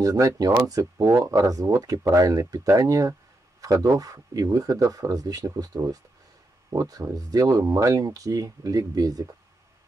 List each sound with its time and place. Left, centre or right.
0.0 s speech: right